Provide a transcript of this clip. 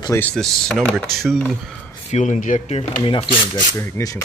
Place this number 2 fuel injector, I mean not fuel injector, ignition.